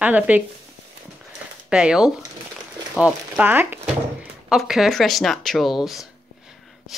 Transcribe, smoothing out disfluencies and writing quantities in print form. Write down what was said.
And a big bale or bag of Carefresh Naturals.